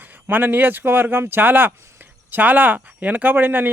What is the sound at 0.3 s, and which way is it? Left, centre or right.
Speech, right.